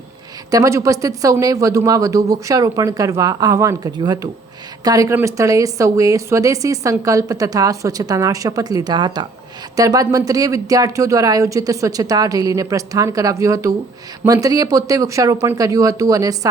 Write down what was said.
તેમજ ઉપસ્થિત સૌને વધુમાં વધુ વૃક્ષારોપણ કરવા આહવાન કર્યું હતું. કાર્યક્રમ સ્થળે સૌએ સ્વદેશી સંકલ્પ તથા સ્વચ્છતાના શપથ લીધા હતા. ત્યારબાદ મંત્રીએ વિદ્યાર્થીઓ દ્વારા આયોજિત સ્વચ્છતા રેલીને પ્રસ્થાન કરાવ્યું હતું. મંત્રીએ પોતે વૃક્ષારોપણ કર્યું હતું અને.